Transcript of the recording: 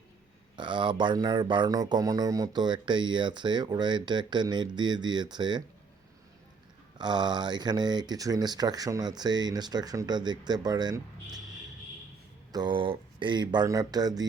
Burner বাড়ানো কমানোর মতো একটা ইয়ে আছে, ওরা এটা একটা নেট দিয়ে দিয়েছে। এখানে কিছু ইনস্ট্রাকশন আছে, ইনস্ট্রাকশনটা দেখতে পারেন। তো এই বার্নারটা দিয়ে।